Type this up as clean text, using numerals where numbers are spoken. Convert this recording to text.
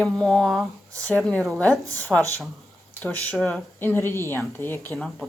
Сирний рулет з фаршем. Тож інгредієнти, які нам потрібні.